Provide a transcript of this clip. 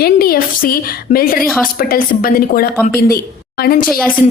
NDFC military hospital సిబ్బందిని కూడా పంపింది. మనం చేయాల్సింది.